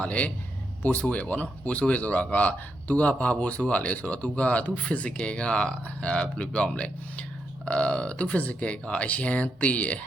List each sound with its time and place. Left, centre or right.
0.0 s speech: left